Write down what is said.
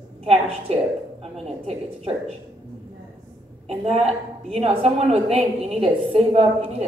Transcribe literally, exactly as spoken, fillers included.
cash tip. I'm gonna take it to church. And that, you know, someone would think you need to save up, you need to